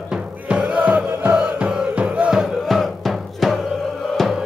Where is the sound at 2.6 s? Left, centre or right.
Centre.